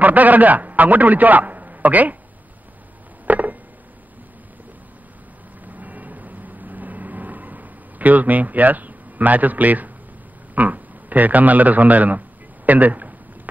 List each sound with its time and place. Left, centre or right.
0.0 s a man's voice: right
3.3 s a sound: right
5.7 s vehicle: right
10.5 s a man's voice: right